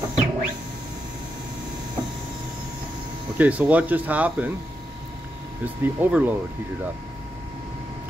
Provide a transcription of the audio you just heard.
Okay, so what just happened is the overload heated up.